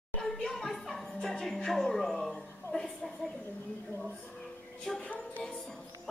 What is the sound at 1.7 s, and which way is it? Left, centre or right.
A woman's voice, centre.